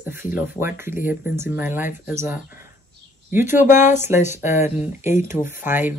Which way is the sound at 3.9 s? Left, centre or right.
Centre.